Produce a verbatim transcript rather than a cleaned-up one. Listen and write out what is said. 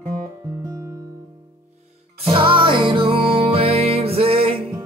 Tidal waves, they